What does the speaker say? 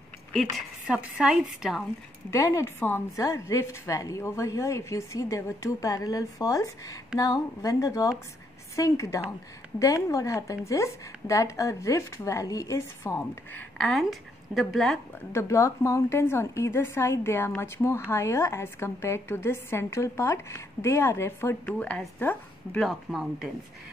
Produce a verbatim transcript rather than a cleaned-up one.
It subsides down, then it forms a rift valley. Over here, if you see, there were two parallel faults. Now when the rocks sink down, then what happens is that a rift valley is formed, and the black the block mountains on either side, they are much more higher as compared to this central part. They are referred to as the block mountains.